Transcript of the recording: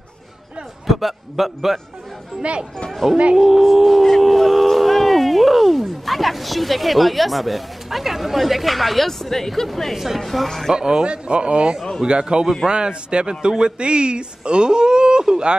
But. May. Oh. May. I got the shoes that came out yesterday. My bad. I got the ones that came out yesterday. Quit playing. Uh-oh, uh-oh. We got Kobe Bryant stepping through with these. Ooh. All right.